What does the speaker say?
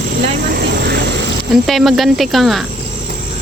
Antay, magante ka nga.